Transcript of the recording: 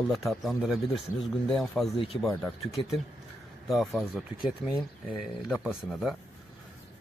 Tatlandırabilirsiniz. Günde en fazla 2 bardak tüketin. Daha fazla tüketmeyin. Lapasını da.